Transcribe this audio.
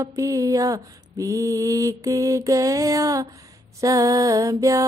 पिया बीक गया।